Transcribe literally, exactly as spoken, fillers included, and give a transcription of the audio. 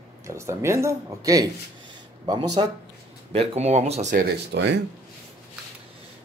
¿Ya lo están viendo? Ok. Vamos a ver cómo vamos a hacer esto, ¿eh?